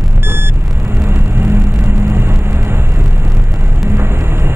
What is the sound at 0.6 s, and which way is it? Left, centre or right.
Vehicle, right.